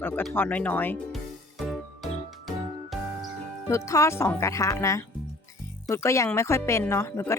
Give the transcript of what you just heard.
เราก็ทอดน้อยๆ นุชทอด2กระทะนะ นุชก็ยังไม่ค่อยเป็นเนาะนุชก็